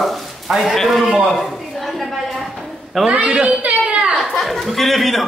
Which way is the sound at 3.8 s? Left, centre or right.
Right.